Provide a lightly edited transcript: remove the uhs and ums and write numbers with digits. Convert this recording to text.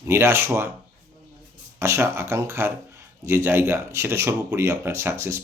নিরাশ হওয়া, আশা আকাঙ্ক্ষার যে জায়গা, সেটা সর্বোপরি আপনার সাকসেস।